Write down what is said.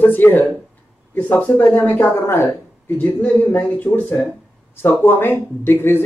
Process ये है कि सबसे पहले हमें क्या करना है कि जितने भी मैग्नीट्यूड्स हैं सबको हमें डिक्रीजिंग।